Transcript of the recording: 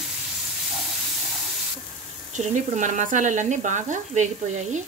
చూడండి, ఇప్పుడు మన మసాలాలన్నీ బాగా వేగిపోయాయి.